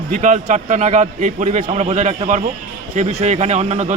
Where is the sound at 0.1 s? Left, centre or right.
Right.